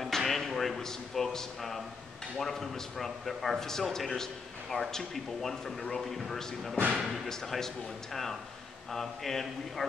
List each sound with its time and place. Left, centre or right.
0.0 s a man's voice: centre